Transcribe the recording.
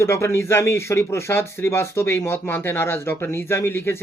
Doctor Nizami ঈশ্বরী প্রসাদ শ্রীবাস্তব এই মত মানতে নারাজ। ডক্টর নিজামী লিখেছেন,